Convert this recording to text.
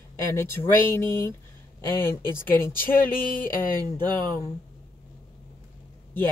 And it's raining and it's getting chilly, and yeah.